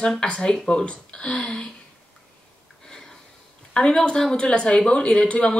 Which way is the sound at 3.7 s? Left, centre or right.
Centre.